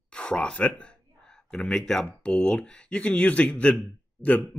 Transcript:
Profit. I'm going to make that bold. You can use the